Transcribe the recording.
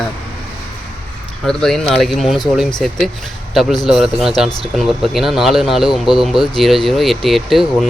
அடுத்து பார்த்தீங்கன்னா நாளைக்கு 3 சோலையும் சேர்த்து டபுள்ஸில் வரதுக்கான சான்ஸ் இருக்க நம்பர் பார்த்தீங்கன்னா 44990088 1.